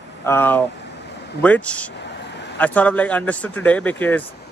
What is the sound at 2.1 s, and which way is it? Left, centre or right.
Vehicle, left.